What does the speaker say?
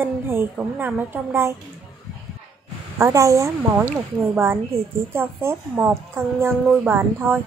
Thì cũng nằm ở trong đây. Ở đây á, mỗi một người bệnh thì chỉ cho phép một thân nhân nuôi bệnh thôi.